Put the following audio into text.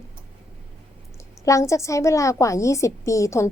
หลังจากใช้เวลากว่า 20 ปีทน